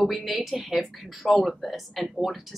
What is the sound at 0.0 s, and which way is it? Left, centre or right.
Speech, centre.